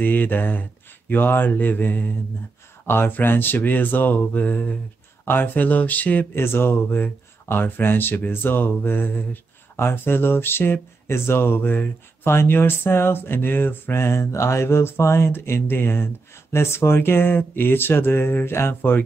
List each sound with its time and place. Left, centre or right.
0.0 s speech: left
6.3 s speech: left
18.8 s speech: left